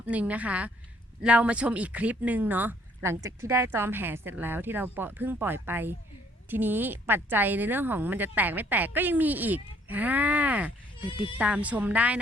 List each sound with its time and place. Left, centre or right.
0.0 s a woman's voice: centre